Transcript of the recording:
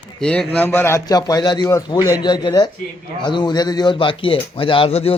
एक नंबर. आजच्या पहिला दिवस फुल एन्जॉय केलाय. अजून उद्याचा दिवस बाकी आहे, म्हणजे अर्धा दिवस.